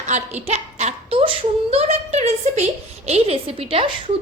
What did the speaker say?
আর এটা এত সুন্দর একটা রেসিপি, এই রেসিপিটা।